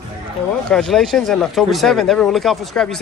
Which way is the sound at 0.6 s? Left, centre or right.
Centre.